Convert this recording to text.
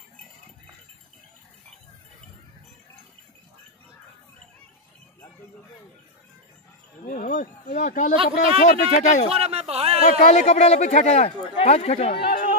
ओए ओए, काले कपड़े वाला छोर पीछे हटायो। ओ काले कपड़े वाले पीछे हटाया, हाथ खटाया।